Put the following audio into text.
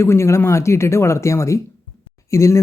കുഞ്ഞുങ്ങളെ മാറ്റിയിട്ടിട്ട് വളർത്തിയാൽ മതി. ഇതിൽ.